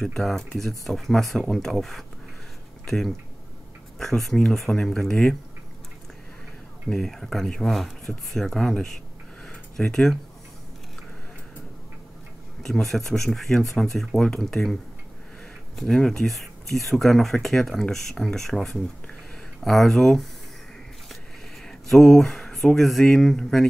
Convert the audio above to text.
Da, die sitzt auf Masse und auf dem Plus-Minus von dem Relais. Nee, gar nicht wahr. Sitzt sie ja gar nicht. Seht ihr? Die muss ja zwischen 24 Volt und dem... Die ist sogar noch verkehrt angeschlossen. Also, so gesehen, wenn